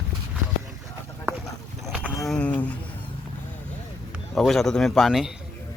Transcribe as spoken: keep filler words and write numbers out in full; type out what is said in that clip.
हम्म. बघू शकता तुम्ही पाणी.